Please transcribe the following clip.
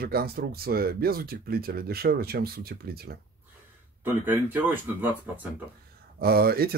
Конструкция без утеплителя дешевле, чем с утеплителем. Только ориентировочно 20%. Эти